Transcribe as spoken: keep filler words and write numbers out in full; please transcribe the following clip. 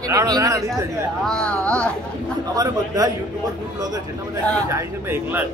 રાણો રાણા નીચે જ. હા. અમારે બધા YouTuber, food blogger જેટલા બધા જાય છે, મેં એકલા જ.